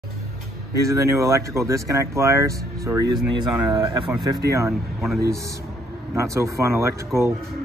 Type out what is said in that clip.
These are the new electrical disconnect pliers. So we're using these on a F-150 on one of these not so fun electrical